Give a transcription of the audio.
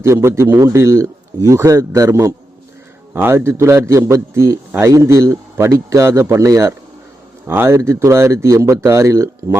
83இல் யுக தர்மம், 1985இல் படிக்காத பண்ணையார், 1986இல்.